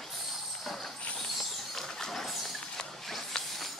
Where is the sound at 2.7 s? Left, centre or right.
Centre.